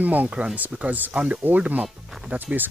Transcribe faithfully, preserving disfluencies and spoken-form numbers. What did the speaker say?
Monklands, because on the old map, that's basically